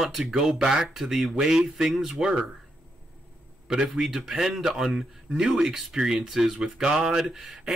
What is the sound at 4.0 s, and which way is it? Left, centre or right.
Speech, centre.